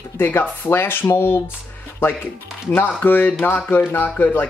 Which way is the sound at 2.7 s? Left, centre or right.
Left.